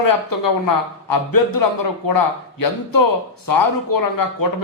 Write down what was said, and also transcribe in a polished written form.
వ్యాప్తంగా ఉన్న అభ్యర్థులందరూ కూడా ఎంతో సానుకూలంగా కూటమి.